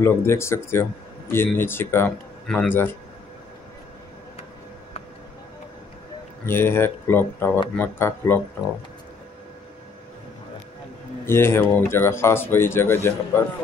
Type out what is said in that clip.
लोग देख सकते हो ये नीचे का मंजर। ये है clock tower, Makkah clock tower. ये है वो जगह, ख़ास वही जगह जहाँ पर।